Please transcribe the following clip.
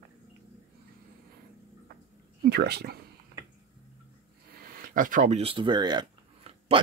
Interesting. That's probably just the Variac. But